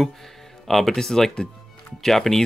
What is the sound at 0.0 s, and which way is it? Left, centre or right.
Speech, centre.